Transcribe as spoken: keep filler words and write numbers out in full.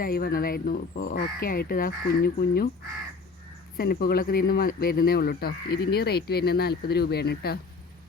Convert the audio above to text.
ആയി വന്നതായിരുന്നു. അപ്പോൾ ഓക്കെ ആയിട്ട് ഇതാ കുഞ്ഞു കുഞ്ഞു സെനപ്പുകളൊക്കെ നിന്ന് വരുന്നേ ഉള്ളൂ കേട്ടോ. ഇതിന്റെ റേറ്റ് വരുന്നത് നാൽപ്പത് രൂപയാണ് കേട്ടോ.